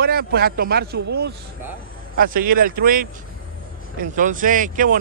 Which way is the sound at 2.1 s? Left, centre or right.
Right.